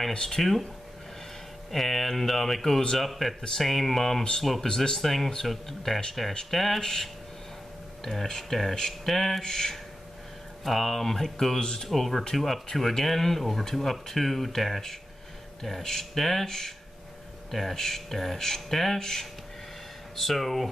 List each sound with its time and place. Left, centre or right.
0.1 s speech: left
0.4 s speech: centre
1.7 s speech: centre
4.6 s speech: left
4.9 s speech: centre
9.4 s speech: centre
10.6 s speech: centre
11.9 s speech: centre